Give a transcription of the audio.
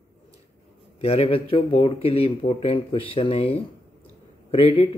प्यारे बच्चों, बोर्ड के लिए इम्पोर्टेंट क्वेश्चन है ये। क्रेडिट।